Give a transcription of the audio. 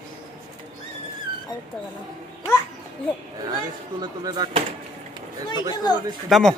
আর তুলে তুলে রাখো। সবাই তুলে। দামো।